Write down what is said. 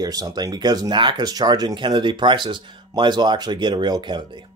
Or something, because NAC is charging Kennedy prices, might as well actually get a real Kennedy.